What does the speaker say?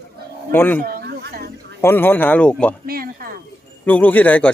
หน สองลูกสาม หนหาลูกบ่ แม่นค่ะ ลูกที่ใดก่อน